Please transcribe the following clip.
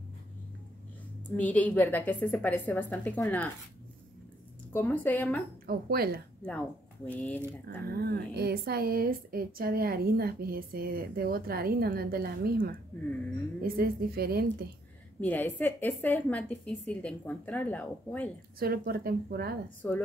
Mire, y verdad que este se parece bastante con la... ¿Cómo se llama? Hojuela. La hojuela también. Ah, esa es hecha de harina, fíjese, de otra harina, no es de la misma. Esa es diferente. Mira, ese es más difícil de encontrar, la hojuela. Solo por temporada. Solo.